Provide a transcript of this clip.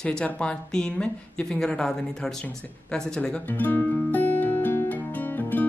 6 4 5 3 में ये फिंगर हटा देनी थर्ड स्ट्रिंग से, तो ऐसे चलेगा।